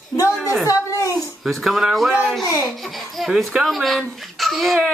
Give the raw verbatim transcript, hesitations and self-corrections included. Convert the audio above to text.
¿Dónde está Blaze? Who's coming our way? ¿Dónde? Who's coming? Yeah.